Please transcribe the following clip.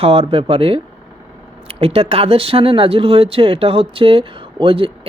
খাওয়ার ব্যাপারে। এটা কাদের শানে নাজিল হয়েছে? এটা হচ্ছে ওই যে।